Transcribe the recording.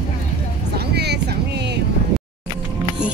而